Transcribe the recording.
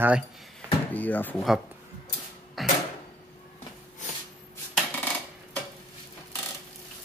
Thì là phù hợp.